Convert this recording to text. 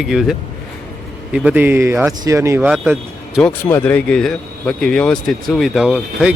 ગયું છે. એ બધી હાસ્યની વાત જ જોક્સમાં જ રહી ગઈ છે, બાકી વ્યવસ્થિત સુવિધાઓ થઈ.